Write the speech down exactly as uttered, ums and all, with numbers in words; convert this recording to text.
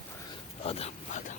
Adam, adam.